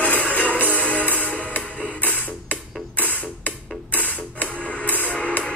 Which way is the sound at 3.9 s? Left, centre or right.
Left.